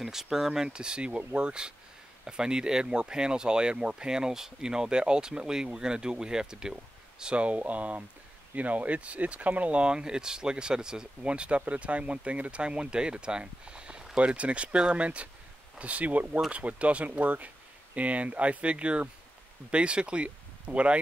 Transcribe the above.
An experiment to see what works. If I need to add more panels, I'll add more panels. You know, that ultimately we're going to do what we have to do. So, you know, it's coming along. It's like I said, it's a one step at a time, one thing at a time, one day at a time. But it's an experiment to see what works, what doesn't work. And I figure basically what I